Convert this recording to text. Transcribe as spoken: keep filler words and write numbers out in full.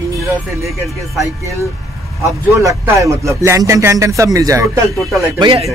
पिंजरा से लेकर के साइकिल, अब जो लगता है मतलब लैंटर्न टैंटन सब मिल जाएगा। Total total item भैया।